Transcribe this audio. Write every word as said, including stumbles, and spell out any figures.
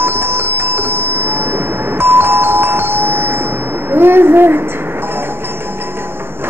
Who is it?